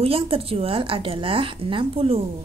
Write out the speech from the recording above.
Yang terjual adalah 60.